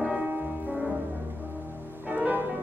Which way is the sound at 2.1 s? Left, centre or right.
Right.